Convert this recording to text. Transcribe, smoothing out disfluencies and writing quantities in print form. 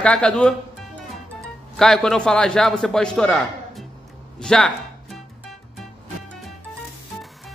Cá, Cadu. Caio, quando eu falar já, você pode estourar. Já!